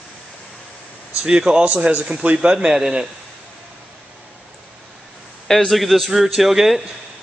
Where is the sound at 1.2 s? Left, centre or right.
Centre.